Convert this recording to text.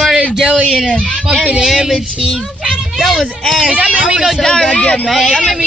Jelly and a fucking ham and cheese. That was ass. That made me go diarrhea, dog. That made me.